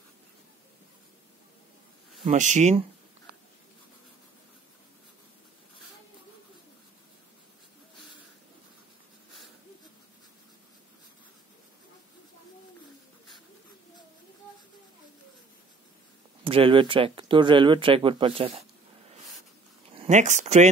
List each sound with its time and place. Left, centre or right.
2.2 s speech: right
16.4 s speech: right
19.9 s speech: right